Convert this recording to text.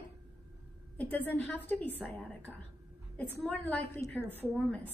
It doesn't have to be sciatica. It's more than likely piriformis.